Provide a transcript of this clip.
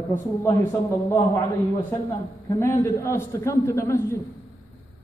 Rasulullah sallallahu alayhi wa sallam commanded us to come to the masjid.